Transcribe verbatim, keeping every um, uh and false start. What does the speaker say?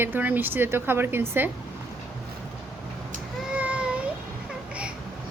এক ধরনের মিষ্টি জাতীয় খাবার কিনছে।